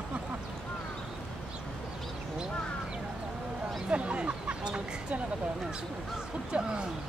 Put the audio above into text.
ちっちゃなだからね、すぐ取っちゃう。